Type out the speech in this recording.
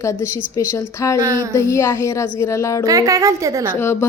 Ekadashi special थाळी, दही आहे, राजगिरा लाडू. काय काय घालते त्याला?